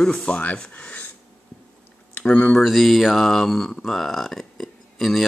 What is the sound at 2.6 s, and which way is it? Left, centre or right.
Speech, centre.